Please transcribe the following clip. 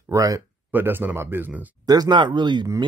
Right? But that's none of my business. There's not really